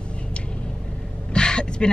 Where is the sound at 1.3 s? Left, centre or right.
Centre.